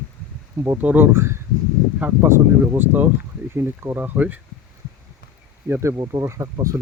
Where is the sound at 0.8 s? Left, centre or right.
Right.